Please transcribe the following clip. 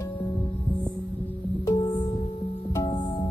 (no speech)